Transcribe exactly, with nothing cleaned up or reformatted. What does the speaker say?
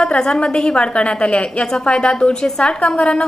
रजांमध्येही वाढ करण्यात आली आहे. याचा फायदा दोनशे साठ कामगारांना.